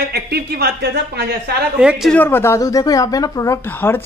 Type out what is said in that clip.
Active की बात करते हैं 5000 सारा। एक चीज और बता दूं, देखो यहाँ पे ना प्रोडक्ट हर